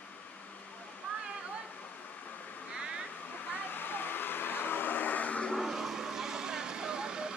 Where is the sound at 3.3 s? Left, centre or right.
Left.